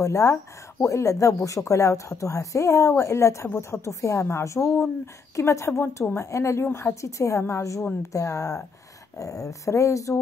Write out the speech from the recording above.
والا تذوبوا شوكولا وتحطوها فيها، والا تحبوا تحطوا فيها معجون كما تحبوا نتوما. أنا اليوم حطيت فيها معجون بتاع fraise.